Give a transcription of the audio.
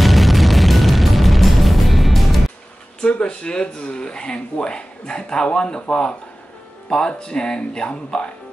这个鞋子很贵，在台湾的话8200。